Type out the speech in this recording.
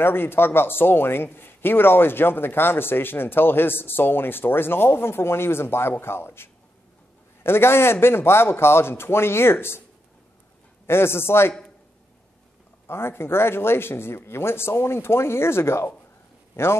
Whenever you talk about soul winning, he would always jump in the conversation and tell his soul winning stories, and all of them from when he was in Bible college. And the guy hadn't been in Bible college in 20 years. And it's just like, all right, congratulations. You went soul winning 20 years ago. You know,